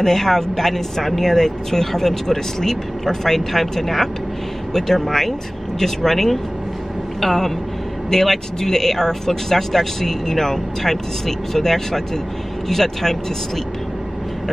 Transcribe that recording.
And they have bad insomnia, that it's really hard for them to go to sleep or find time to nap with their mind just running. They like to do the 8-hour flux. That's actually, you know, time to sleep. So they actually like to use that time to sleep.